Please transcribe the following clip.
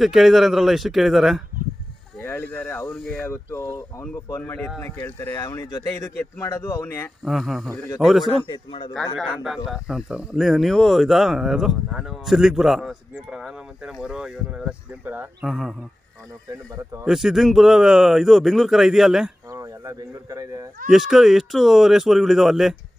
ಕೇಳಿದ್ದಾರೆ ಅಂದ್ರಲ್ಲ, ಎಷ್ಟು ಕೇಳಿದ್ದಾರೆ? ಹೇಳಿದ್ದಾರೆ, ಅವ್ನಿಗೆ ಗೊತ್ತು. ಅವನಿಗೂ ಫೋನ್ ಮಾಡಿ ಎತ್ನ ಕೇಳ್ತಾರೆ. ಅವನ ಜೊತೆ ಇದಕ್ಕೆ ಎತ್ ಮಾಡೋದು ಅವನೇ. ಹಾಂ ಹಾಂ ಹಾಂ. ಅವ್ರ ಹೆಸರು ಎತ್ ಮಾಡೋದು ಅಂತ. ನೀವು ಇದಾ ಅದು ನಾನು ಸಿದ್ಲಿಂಗಪುರ. ಸಿದ್ಲಿಂಗಪುರ. ನಾನು ಮತ್ತೆ ನಮ್ಮ ಊರು ಇವನು ನಾವೆಲ್ಲ ಸಿದ್ಲಿಂಗಪುರ. ಹಾಂ ಹಾಂ ಹಾಂ. ಅವನ ಫ್ರೆಂಡ್ ಭರತ್. ಸಿದ್ಲಿಂಗಪುರ ಇದು ಬೆಂಗಳೂರು ಕರ ಇದೆಯಾ ಅಲ್ಲೇ? ಎಲ್ಲ ಬೆಂಗಳೂರು ಕರ ಇದೆ. ಎಷ್ಟು ರೇಸ್ ಊರುಗಳಿದಾವೆ ಅಲ್ಲೇ?